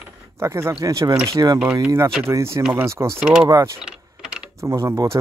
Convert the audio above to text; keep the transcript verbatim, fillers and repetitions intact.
Takie zamknięcie wymyśliłem, bo inaczej to nic nie mogłem skonstruować. Tu można było też